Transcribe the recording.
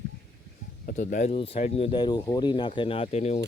આ તો દાયરું સાઈડનું દાયરું હોરી નાખે ને આ તેને હું.